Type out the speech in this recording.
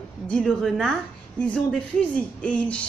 Dit le renard, ils ont des fusils et ils